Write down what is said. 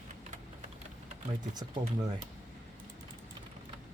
ไม่ติดสักปมเลย